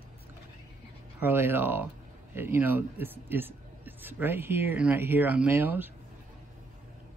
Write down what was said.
Hardly at all. You know, it's right here and right here on males.